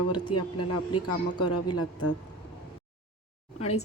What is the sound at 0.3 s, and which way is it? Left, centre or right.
Speech, left.